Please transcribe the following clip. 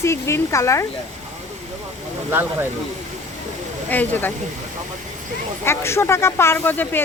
Sea green colour, লাল খয়েরি। এই যে দেখেন, 100 টাকা পার গজে পেয়ে।